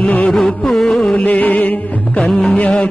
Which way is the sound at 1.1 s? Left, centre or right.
Left.